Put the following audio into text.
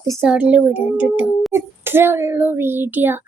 എപ്പിസോഡിൽ വിടുന്നുണ്ട് കേട്ടോ. ഇത്രേ ഉള്ളൂ വീഡിയോ.